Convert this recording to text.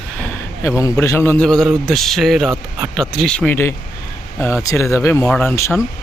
এবং বরিশাল নন্দীবাজারের উদ্দেশ্যে রাত 8টা 30 মিনিটে ছেড়ে যাবে মডার্ন সান।